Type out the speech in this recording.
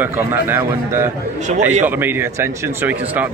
Work on that now, and he's got the media attention, so he can start.